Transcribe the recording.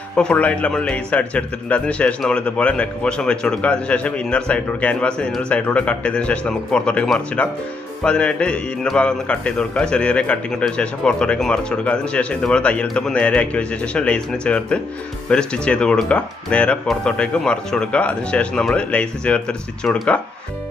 അപ്പോൾ ഫുള്ളായിട്ട് നമ്മൾ ലേസ് അടിച്ചെടുത്തിട്ടുണ്ട്. അതിനുശേഷം നമ്മൾ ഇതുപോലെ നെക്ക് പോർഷൻ വെച്ച് കൊടുക്കുക. അതിനുശേഷം ഇന്നർ സൈഡിലൂടെ ക്യാൻവാസ് ഇന്നർ സൈഡിലൂടെ കട്ട് ചെയ്തതിന് ശേഷം നമുക്ക് പുറത്തോട്ടേക്ക് മറിച്ചിടാം. അപ്പോൾ അതിനായിട്ട് ഇന്നർ ഭാഗം ഒന്ന് കട്ട് ചെയ്ത് കൊടുക്കുക. ചെറിയ ചെറിയ കട്ടിങ് ഇട്ടതിന് ശേഷം പുറത്തോട്ടേക്ക് മറിച്ച് കൊടുക്കുക. അതിനുശേഷം ഇതുപോലെ തയ്യൽ തുമ്പ് നേരെയാക്കി വെച്ച ശേഷം ലേസിന് ചേർത്ത് ഒരു സ്റ്റിച്ച് ചെയ്ത് കൊടുക്കുക. നേരെ പുറത്തോട്ടേക്ക് മറിച്ച് കൊടുക്കുക. അതിനുശേഷം നമ്മൾ ലേസ് ചേർത്തൊരു സ്റ്റിച്ച് കൊടുക്കുക.